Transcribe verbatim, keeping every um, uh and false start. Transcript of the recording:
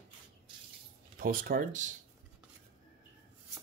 Postcards.